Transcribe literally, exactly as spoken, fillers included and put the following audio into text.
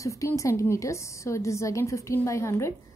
fifteen centimeters. So this is again fifteen by hundred.